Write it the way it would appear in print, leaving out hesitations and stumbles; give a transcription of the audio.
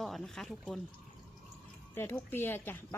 นะคะ ทุกคน แต่ทุกปีอะจ้ะ